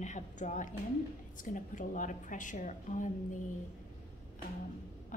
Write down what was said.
To help draw in. It's going to put a lot of pressure on the